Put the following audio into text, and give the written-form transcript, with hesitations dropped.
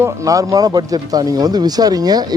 நார்மலான பட்ஜெட் தான். நீங்கள் வந்து விசாரிங்க.